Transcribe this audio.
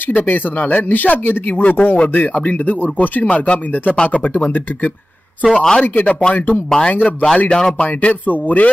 கிட்ட பேசுறதுனால நிஷாக்கு எதுக்கு இவ்வளவு கோவம் வருது அப்படின்றது ஒரு கொஸ்டின் மார்க்கா இந்த இடத்துல பார்க்கப்பட்டு வந்துட்டு இருக்கு. ஸோ ஆரி கேட்ட பாயிண்ட்டும் பயங்கர வேலிடான பாயிண்ட். ஸோ ஒரே